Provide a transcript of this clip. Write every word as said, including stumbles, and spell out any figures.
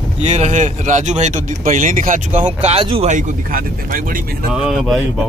ये रहे राजू भाई, तो पहले ही दिखा चुका हूँ, काजू भाई को दिखा देते हैं भाई, बड़ी मेहनत। हाँ भाई।